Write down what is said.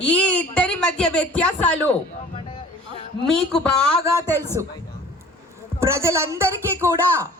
ఈ ఇద్దరి మధ్య వ్యత్యాసాలు మీకు బాగా తెలుసు. ప్రజలందరికీ కూడా.